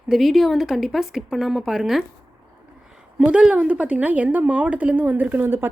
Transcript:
இந்த வீடியோ வந்து கண்டிப்பாக ஸ்கிப் பண்ணாமல் பாருங்கள். முதல்ல வந்து பார்த்திங்கன்னா எந்த மாவட்டத்துலேருந்து வந்திருக்குன்னு வந்து.